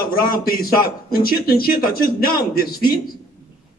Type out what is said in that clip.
Avram, pe Isaac. Încet, încet, acest neam de sfinți.